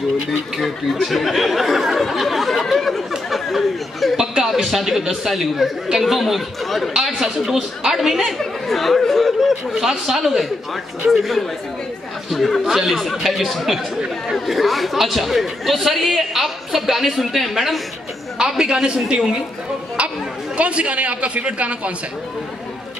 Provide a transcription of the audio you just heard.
गोली के पीछे। पक्का आपकी शादी को 10 साल ही हो गए, कंफर्म हो गई। 8 साल से 2 8 महीने, 7 साल हो गए। चलिए sir, thank you so much. अच्छा तो सर ये आप सब गाने सुनते हैं, मैडम आप भी गाने सुनती होंगी, आप कौन से गाने, आपका फेवरेट गाना कौन सा है?